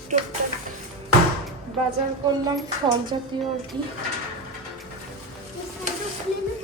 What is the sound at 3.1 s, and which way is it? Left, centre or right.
Speech, centre.